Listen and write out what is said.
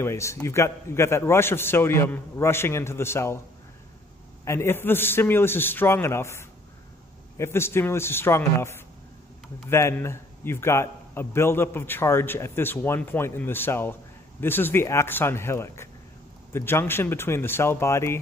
Anyways, you've got that rush of sodium rushing into the cell, and if the stimulus is strong enough, then you've got a buildup of charge at this one point in the cell. This is the axon hillock, the junction between the cell body